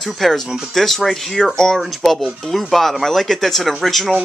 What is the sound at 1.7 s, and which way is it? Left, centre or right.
Speech, centre.